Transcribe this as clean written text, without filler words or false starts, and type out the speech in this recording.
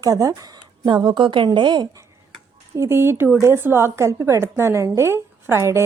కదా, నవ్వుకోకండి. ఇది 2 days vlog కలిపి పెడుతున్నానండి. ఫ్రైడే.